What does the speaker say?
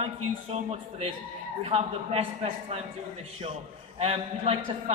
Thank you so much for this. We have the best, best time doing this show. We'd like to thank